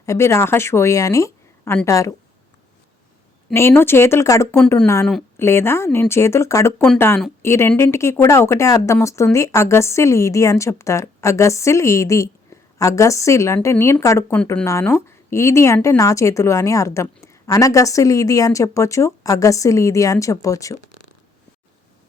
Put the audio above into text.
అబి రాహష్ ఓయే అని అంటారు. నేను చేతులు కడుక్కుంటున్నాను లేదా నేను చేతులు కడుక్కుంటాను, ఈ రెండింటికి కూడా ఒకటే అర్థం వస్తుంది. అగస్సిల్ ఈది అని చెప్తారు. అగస్సిల్ ఈది. అగస్సిల్ అంటే నేను కడుక్కుంటున్నాను, ఈది అంటే నా చేతులు అని అర్థం. అనగస్సిల్ ఈది అని చెప్పొచ్చు, అగస్సిల్ ఈది అని చెప్పొచ్చు.